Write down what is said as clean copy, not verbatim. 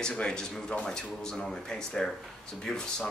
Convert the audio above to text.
Basically, I just moved all my tools and all my paints there. It's a beautiful summer.